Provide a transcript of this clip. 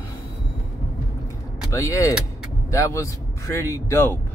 But yeah, that was pretty dope.